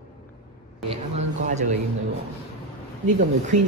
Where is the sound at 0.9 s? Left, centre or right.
Centre.